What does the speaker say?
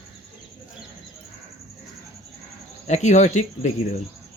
একইভাবে ঠিক দেখিয়ে দেবেন।